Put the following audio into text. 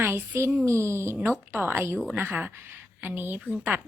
สิ้นมีนกต่ออายุนะคะ อันนี้เพิ่งตัด